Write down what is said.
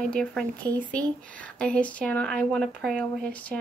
My dear friend Casey and his channel. I want to pray over his channel.